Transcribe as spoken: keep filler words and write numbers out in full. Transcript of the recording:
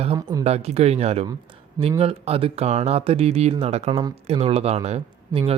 ഉണ്ടാക്കിക്കഴിഞ്ഞാലും നിങ്ങൾ അത് കാണാത്ത രീതിയിൽ നടക്കണം എന്നുള്ളതാണ് നിങ്ങൾ.